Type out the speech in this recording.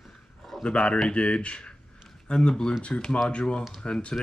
The battery gauge and the Bluetooth module. And today